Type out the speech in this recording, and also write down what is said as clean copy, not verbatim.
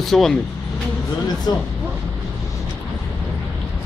Революционный. Революцион.